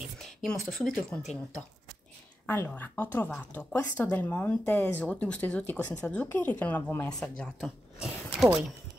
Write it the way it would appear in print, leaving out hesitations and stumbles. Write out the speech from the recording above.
Vi mostro subito il contenuto. Allora, ho trovato questo del Monte gusto esotico senza zuccheri, che non avevo mai assaggiato. Poi